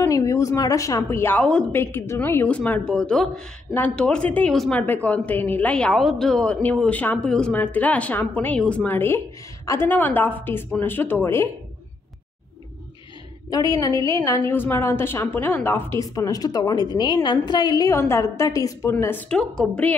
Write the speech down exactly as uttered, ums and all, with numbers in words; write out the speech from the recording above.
ನೀವು ಯೂಸ್ ಮಾಡೋ ಶಾಂಪು ಯಾವ್ದು ಬೇಕಿದ್ರೂ ಯೂಸ್ ಮಾಡ್ಬೋದು. ನಾನು ತೋರಿಸಿದ್ದೇ ಯೂಸ್ ಮಾಡಬೇಕು ಅಂತ ಏನಿಲ್ಲ, ಯಾವುದು ನೀವು ಶಾಂಪು ಯೂಸ್ ಮಾಡ್ತೀರಾ ಆ ಶಾಂಪೂನೇ ಯೂಸ್ ಮಾಡಿ. ಅದನ್ನು ಒಂದು ಹಾಫ್ ಟೀ ಸ್ಪೂನಷ್ಟು ತೊಗೊಳ್ಳಿ. ನೋಡಿ, ನಾನಿಲ್ಲಿ ನಾನು ಯೂಸ್ ಮಾಡೋವಂಥ ಶಾಂಪೂನೇ ಒಂದು ಹಾಫ್ ಟೀ ಸ್ಪೂನಷ್ಟು ತೊಗೊಂಡಿದ್ದೀನಿ. ನಂತರ ಇಲ್ಲಿ ಒಂದು ಅರ್ಧ ಟೀ ಸ್ಪೂನ್ನಷ್ಟು ಕೊಬ್ಬರಿ.